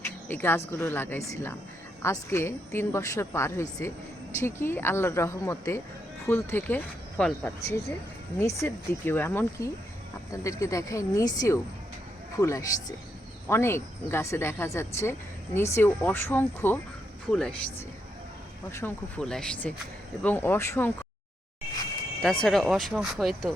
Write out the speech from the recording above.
এই গাছগুলো লাগাইছিলাম। আজকে 3 বছর পার হয়েছে, ঠিকই আল্লাহর রহমতে ফুল থেকে ফল পাচ্ছে। যে নিচের দিকেও, এমনকি আপনাদেরকে দেখায় নিচেও ফুল আসছে, অনেক গাছে দেখা যাচ্ছে নিচেও অসংখ্য ফুল আসছে, অসংখ্য ফুল আসছে এবং অসংখ্য, তাছাড়া অসংখ্য তো।